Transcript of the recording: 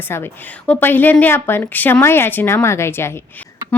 असावे व पहिल्यांदा आपण क्षमा याचना मागायची आहे.